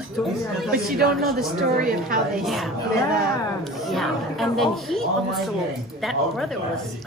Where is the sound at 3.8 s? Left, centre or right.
Centre.